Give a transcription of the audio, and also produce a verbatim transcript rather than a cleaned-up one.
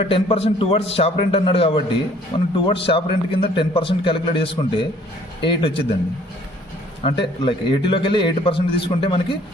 Ten percent towards shop rent అన్నాడు కాబట్టి మనం towards shop rent కింద ten percent calculate చేసుకుంటే ఎయిట్ వచ్చిందండి. అంటే లైక్ ఎయిటీలోకి వెళ్ళి ఎయిట్ పర్సెంట్ తీసుకుంటే మనకి.